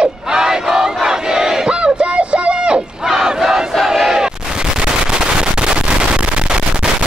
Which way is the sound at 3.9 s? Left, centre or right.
Centre.